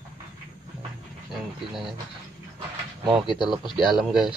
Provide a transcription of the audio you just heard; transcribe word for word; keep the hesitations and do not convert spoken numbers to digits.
Yang betinanya guys. Mau kita lepas di alam guys.